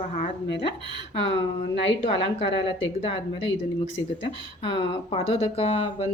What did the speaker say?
ಆದಮೇಲೆ ನೈಟು ಅಲಂಕಾರ ಎಲ್ಲ ತೆಗೆದಾದ್ಮೇಲೆ ಇದು ನಿಮಗೆ ಸಿಗುತ್ತೆ. ಪಾದೋದಕ ಬಂದು.